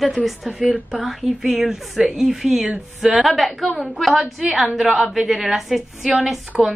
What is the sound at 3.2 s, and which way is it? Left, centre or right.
A woman's voice, centre.